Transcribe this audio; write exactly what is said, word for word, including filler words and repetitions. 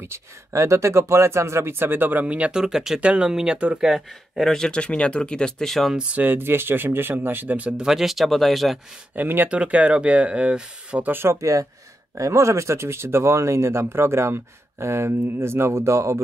Do tego polecam zrobić sobie dobrą miniaturkę, czytelną miniaturkę. Rozdzielczość miniaturki to jest tysiąc dwieście osiemdziesiąt na siedemset dwadzieścia bodajże. Miniaturkę robię w Photoshopie. Może być to oczywiście dowolny inny tam program. Znowu do obróbki.